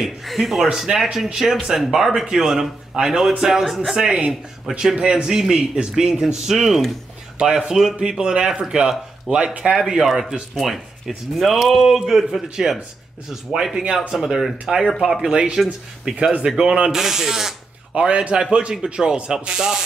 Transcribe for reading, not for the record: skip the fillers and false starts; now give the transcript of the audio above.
People are snatching chimps and barbecuing them. I know it sounds insane, but chimpanzee meat is being consumed by affluent people in Africa like caviar at this point. It's no good for the chimps. This is wiping out some of their entire populations because they're going on dinner tables. Our anti-poaching patrols help stop